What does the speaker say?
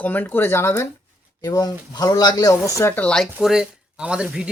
Comment করে জানাবেন এবং ভালো লাগলে অবশ্যই একটা লাইক করে আমাদের ভিডিও।